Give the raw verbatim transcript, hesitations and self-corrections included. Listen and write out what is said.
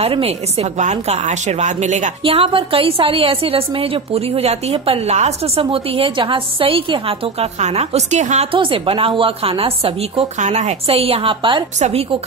घर में इससे भगवान का आशीर्वाद मिलेगा। यहाँ पर कई सारी ऐसी रस्में हैं जो पूरी हो जाती है, पर लास्ट रस्म होती है जहाँ सई के हाथों का खाना, उसके हाथों से बना हुआ खाना सभी को खाना है। सई यहाँ पर सभी को।